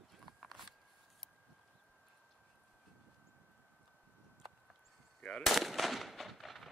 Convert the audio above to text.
Got it?